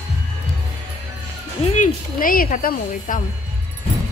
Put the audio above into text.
नहीं, ये खत्म हो गई तम।